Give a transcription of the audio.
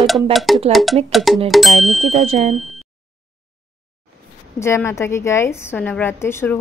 Welcome back to Kalatmik Kitchenette by Nikita Jain. जय माता की गाइस। सो नवरात्रि शुरू।